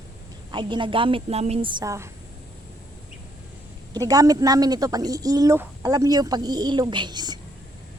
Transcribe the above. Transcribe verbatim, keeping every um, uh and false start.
Ay ginagamit namin sa ginagamit namin ito pang iilo. Alam niyo yung pag-iilo, guys.